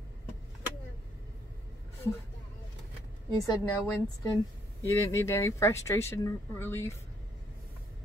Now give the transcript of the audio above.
You said no, Winston. You didn't need any frustration relief.